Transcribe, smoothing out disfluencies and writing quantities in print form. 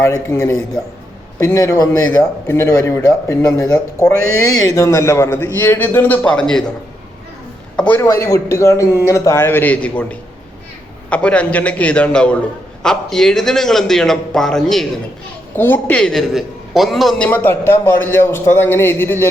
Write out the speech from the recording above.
താഴേക്ക് ഇങ്ങനെ എഴുതുക, പിന്നെ ഒരു ഒന്ന് എഴുതുക, പിന്നെ ഒരു വരി വിടുക, പിന്നെ ഒന്ന് എഴുതുക. കുറേ എഴുതണം എന്നല്ല പറഞ്ഞത്, എഴുതണത് പറഞ്ഞ് എഴുതണം. അപ്പോൾ ഒരു വരി വിട്ടുകാണ്ട് ഇങ്ങനെ താഴെ വരെ എഴുതിക്കോണ്ടി. അപ്പോൾ ഒരു അഞ്ചെണ്ണൊക്കെ എഴുതാണ്ടാവുള്ളൂ. ആ എഴുതണ നിങ്ങൾ എന്ത് ചെയ്യണം? പറഞ്ഞ് എഴുതണം, കൂട്ടി എഴുതരുത്. ഒന്നൊന്നിമ തട്ടാൻ പാടില്ല. ഉസ്താദ് അങ്ങനെ എഴുതിയിട്ടില്ല.